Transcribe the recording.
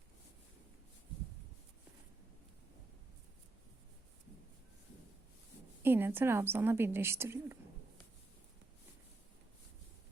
Yine trabzana birleştiriyorum.